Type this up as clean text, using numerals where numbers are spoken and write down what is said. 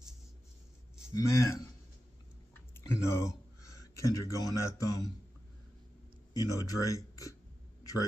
Man, you know, Kendrick going at them. You know, Drake.